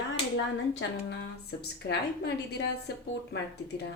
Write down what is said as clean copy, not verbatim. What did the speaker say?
ಯಾರೆಲ್ಲ ನನ್ನ ಚಾನಲ್ನ ಸಬ್ಸ್ಕ್ರೈಬ್ ಮಾಡಿದ್ದೀರಾ, ಸಪೋರ್ಟ್ ಮಾಡ್ತಿದ್ದೀರಾ.